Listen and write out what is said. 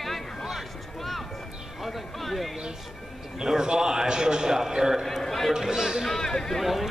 Number 5, shortstop Eric Curtis.